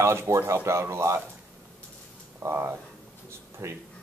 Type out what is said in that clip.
College Board helped out a lot. It's pretty.